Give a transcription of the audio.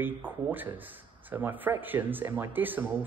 3/4. So my fractions and my decimals